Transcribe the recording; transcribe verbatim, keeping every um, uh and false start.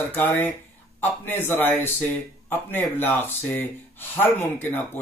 सरकारें अपने ज़राए से, अपने इबलाग से हर मुमकिन।